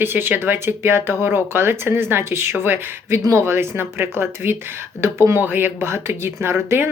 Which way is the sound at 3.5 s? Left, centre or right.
Right.